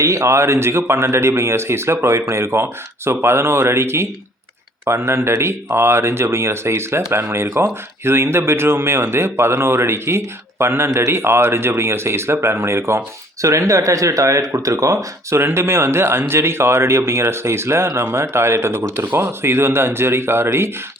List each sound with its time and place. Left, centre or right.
0.0 s speech: right